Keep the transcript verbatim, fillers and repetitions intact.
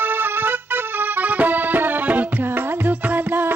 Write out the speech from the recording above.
ކާލު ކަލާ.